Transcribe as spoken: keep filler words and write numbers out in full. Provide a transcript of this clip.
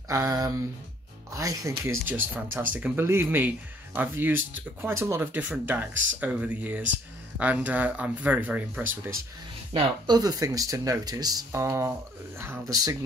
Um, I think is just fantastic. And believe me, I've used quite a lot of different D A Cs over the years, and uh, I'm very, very impressed with this. Now, other things to notice are how the signal